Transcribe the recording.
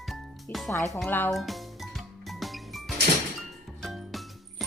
พี่สายของเรา